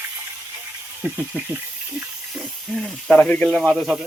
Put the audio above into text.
তারা ফির গেলে মাঝে সাথে।